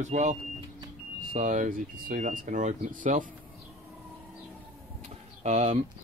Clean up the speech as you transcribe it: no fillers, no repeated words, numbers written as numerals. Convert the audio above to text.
As well. So as you can see, that's going to open itself.